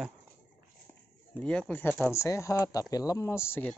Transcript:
Dia kelihatan sehat tapi lemes gitu.